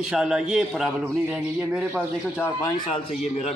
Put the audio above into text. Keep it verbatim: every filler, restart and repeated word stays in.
इंशाअल्लाह ये प्रॉब्लम नहीं रहेंगी। ये मेरे पास देखो चार पाँच साल से ये मेरा।